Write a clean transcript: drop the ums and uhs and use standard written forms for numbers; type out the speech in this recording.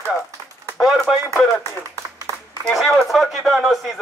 Borba imperativ. I život svaki dan nosi.